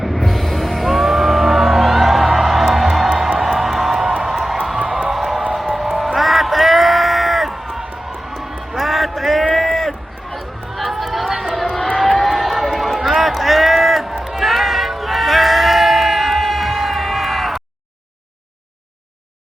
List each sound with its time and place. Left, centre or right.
0.0 s music: centre
4.0 s music: right
4.3 s crowd: centre
4.8 s a sound: right
5.1 s music: centre
6.1 s a sound: centre
9.6 s run: centre
10.3 s chatter: centre
11.9 s run: centre
14.3 s a sound: centre